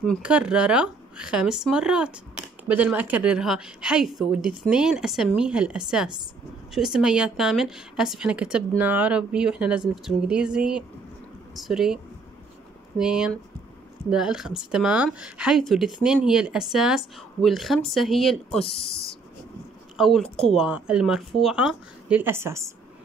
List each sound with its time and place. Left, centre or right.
0.0 s speech: centre
18.7 s speech: left
20.0 s speech: centre